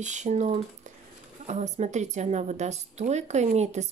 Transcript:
Посвящено. Смотрите, она водостойкая, имеет.